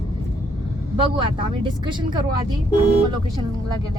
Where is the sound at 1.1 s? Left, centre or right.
Centre.